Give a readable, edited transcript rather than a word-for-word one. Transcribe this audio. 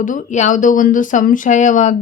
ಯಾವುದೋ ಒಂದು ಸಂಶಯವಾಗಿ.